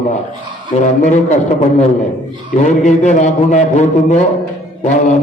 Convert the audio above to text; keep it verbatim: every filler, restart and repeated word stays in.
మీరందరూ కష్టపడిన వాళ్ళే. ఎవరికైతే రాకుండా పోతుందో వాళ్ళ.